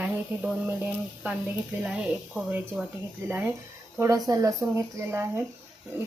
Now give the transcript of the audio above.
आहे. इथे 2 मीडियम कांदे घेतलेला आहे, एक खोबऱ्याची वाटी घेतलेला आहे, थोडंसं लसूण घेतलेलं आहे.